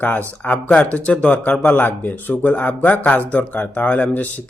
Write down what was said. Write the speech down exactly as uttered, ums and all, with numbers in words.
কাজ। আবগা অর্থ হচ্ছে দরকার বা লাগবে। সুগুল আবগা কাজ দরকার। তাহলে আমরা।